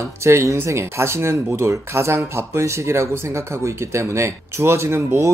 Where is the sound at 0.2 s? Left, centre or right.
Right.